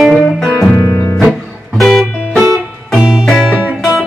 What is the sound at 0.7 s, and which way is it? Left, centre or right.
Music, left.